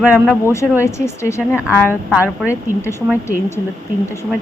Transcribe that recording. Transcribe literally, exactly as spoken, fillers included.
এবার আমরা বসে রয়েছি স্টেশনে, আর তারপরে তিনটের সময় ট্রেন ছিল, তিনটের সময়।